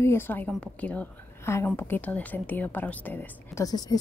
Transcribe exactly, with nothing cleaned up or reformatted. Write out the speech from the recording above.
Y eso haga un poquito, haga un poquito de sentido para ustedes. Entonces.